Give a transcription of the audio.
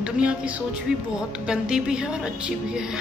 दुनिया की सोच भी बहुत गंदी भी है और अच्छी भी है।